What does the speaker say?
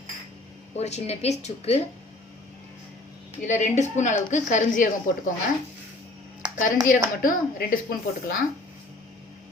ஒரு சின்ன பீஸ் சுக்கு. இதில் 2 ஸ்பூன் அளவுக்கு கருஞ்சீரகம் போட்டுக்கோங்க. கருஞ்சீரகம் மட்டும் 2 ஸ்பூன் போட்டுக்கலாம்.